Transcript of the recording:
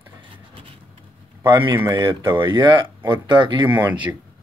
Помимо этого, я вот так лимончик.